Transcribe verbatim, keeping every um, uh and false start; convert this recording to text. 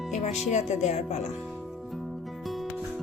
এবার শিরাতে দেওয়ার পালা।